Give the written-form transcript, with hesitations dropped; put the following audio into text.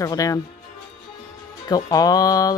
Circle down. Go all